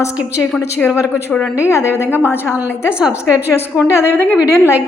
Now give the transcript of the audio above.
Skip చేయకుండా చివరి వరకు చూడండి. అదేవిధంగా మా ఛానల్ అయితే సబ్స్క్రైబ్ చేసుకోండి. అదేవిధంగా వీడియోని లైక్.